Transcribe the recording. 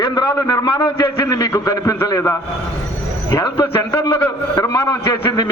కేంద్రాలు నిర్మాణం చేసింది మీకు కనిపించలేదా? హెల్త్ సెంటర్లు నిర్మాణం చేసింది.